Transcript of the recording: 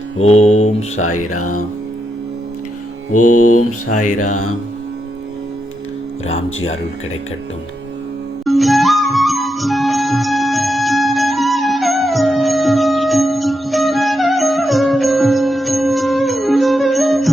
ஓம் சாய்ராம், ஓம் சாய்ராம். ராம்ஜி அருள் கிடைக்கட்டும்.